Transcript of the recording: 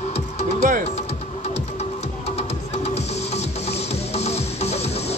Buradayız.